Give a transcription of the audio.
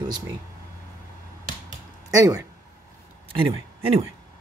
It was me. Anyway.